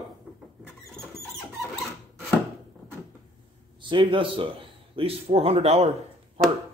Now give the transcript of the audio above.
Saved us at least $400 part.